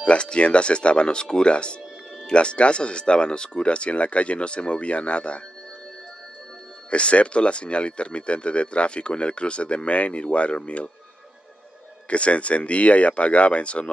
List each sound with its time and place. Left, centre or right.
0.0 s speech: left
6.9 s speech: left
12.1 s speech: left